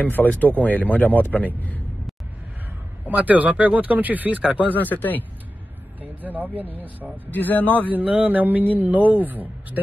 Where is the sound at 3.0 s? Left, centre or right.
Right.